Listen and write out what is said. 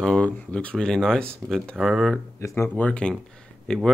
So it looks really nice, but however, it's not working. It works.